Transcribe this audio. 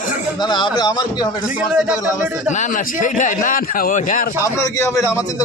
না না, আপনি আমার কি হবে এটা তোমার চিন্তা করে লাভ আছে? না না, সেটাই, না না, ও यार। আপনার কি হবে এটা আমার চিন্তা।